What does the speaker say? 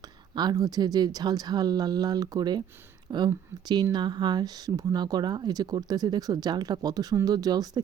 আর হচ্ছে যে ঝাল ঝাল লাল লাল করে চীনা হাঁস ভুনা করা, এই যে করতেছে, দেখছো জালটা কত সুন্দর জ্বলছে।